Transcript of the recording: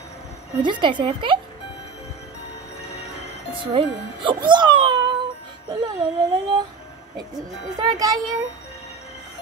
Wait, this guy's AFK? It's waving. Whoa! La la la la la la. Wait, is there a guy here?